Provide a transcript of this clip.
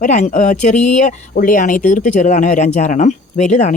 ചെറിയ ഉള്ളിയാണെങ്കിൽ തീർത്ത് ചെറുതാണെങ്കിൽ ഒരു 5-6 എണ്ണം, വലുതാണെങ്കിൽ.